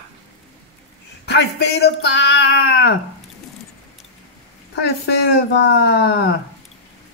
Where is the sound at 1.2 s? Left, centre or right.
Left.